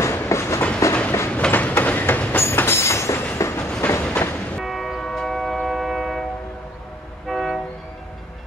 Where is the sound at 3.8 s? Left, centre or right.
Left.